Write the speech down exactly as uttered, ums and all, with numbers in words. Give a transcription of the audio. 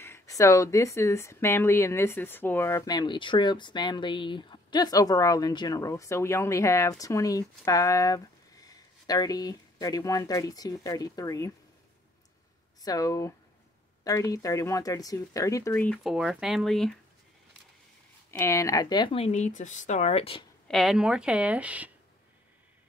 So this is family, and this is for family trips, family, just overall in general. So we only have twenty-five, thirty, thirty-one, thirty-two, thirty-three. So thirty, thirty-one, thirty-two, thirty-three for family. And I definitely need to start add more cash.